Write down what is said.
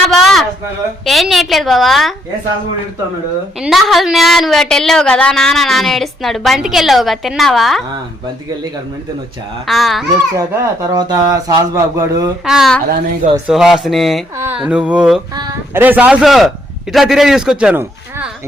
బావా ఏం చేయట్లేదు బావా. ఏం సాహసం ఎడుతున్నాడు? ఇందాక నువ్వు అటు వెళ్ళావు కదా, నాన్న నాన్న ఏడుస్తున్నాడు. బంతికి వెళ్ళావు కదా, తిన్నావా? బంతికెళ్ళి కడుపు నిండా తినొచ్చా. తినొచ్చాక తర్వాత సాహస్ బాబు గాడు, అలానే ఇంకా సుహాసిని, నువ్వు, అరే సాహసు ఇట్లా తిరిగి తీసుకొచ్చాను.